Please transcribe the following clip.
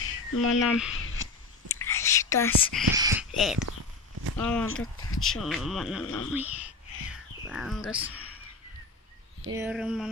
Mano šitos veido. O matot, čia mano namai. Langas. Ir mano.